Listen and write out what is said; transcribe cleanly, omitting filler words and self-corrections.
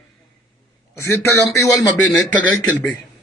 Parce que taga i walima be na i taga i keli be.